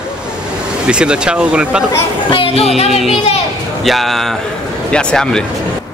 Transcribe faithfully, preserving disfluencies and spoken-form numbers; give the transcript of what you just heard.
Diciendo chao con el pato. Y ya, ya hace hambre.